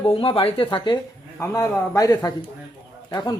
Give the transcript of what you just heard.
বৌমা বাড়িতে থাকে, আমরা বাইরে থাকি। এখন।